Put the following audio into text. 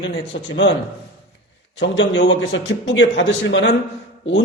했었지만 정작 여호와께서 기쁘게 받으실 만한.